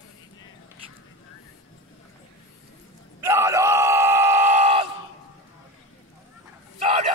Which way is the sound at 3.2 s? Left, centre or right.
Centre.